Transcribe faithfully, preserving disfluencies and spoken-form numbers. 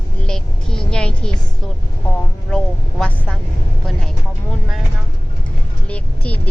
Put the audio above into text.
เหล็กที่ใหญ่ที่สุดของโลกว่าซั่นเพิ่นให้ข้อมูลมาเนาะ เหล็กที่